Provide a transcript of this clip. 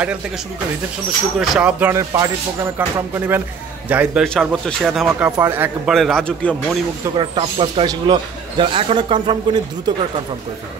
Bridal থেকে শুরু করে রিসেপশন থেকে শুরু করে সব ধরনের পার্টি প্রোগ্রামে কনফার্ম করে নেবেন। জাহিদ ভাইয়ের সর্বোচ্চ সেরা ধামাকা অফার, একবারে রাজকীয় মণিমুগ্ধ করা টপ ক্লাস কালেকশনগুলো যারা এখনও কনফার্ম করেনি দ্রুত করে কনফার্ম করে ফেলবেন।